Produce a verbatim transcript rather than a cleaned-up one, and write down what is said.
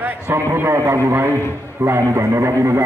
सम्पूर्ण दाजुभाइलाई हामी धन्यवाद दिन।